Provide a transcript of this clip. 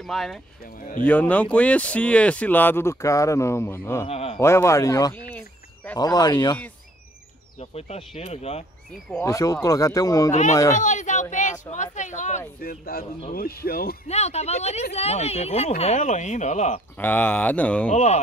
Demais, né? E eu não conhecia esse lado do cara, não, mano. Ó. Olha a varinha, ó. Olha a varinha, ó. Já foi tacheiro, já. Deixa eu colocar até um ângulo maior. Valorizar o peixe, mostra aí logo. Sentado no chão. Não, tá valorizando. Não, e pegou no relo ainda, olha lá. Ah, não. Olha lá.